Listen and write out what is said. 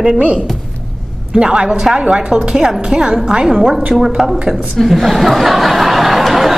Me. Now, I will tell you, I told Ken, Ken, I am worth two Republicans.